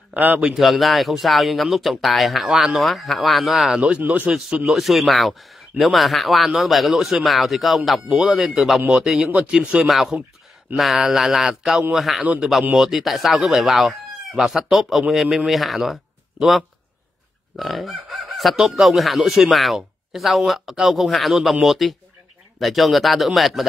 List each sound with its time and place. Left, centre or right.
0.1 s a man's voice: right
0.6 s speech: centre
4.0 s a man's voice: right
4.3 s speech: centre
9.8 s speech: centre